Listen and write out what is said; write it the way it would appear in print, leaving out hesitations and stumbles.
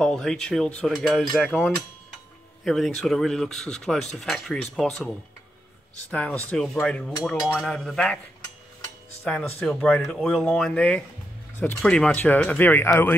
Old heat shield sort of goes back on. Everything sort of really looks as close to factory as possible. Stainless steel braided water line over the back. Stainless steel braided oil line there. So it's pretty much a very OE.